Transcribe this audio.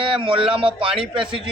મોહલ્લામાં પાણી પેસી.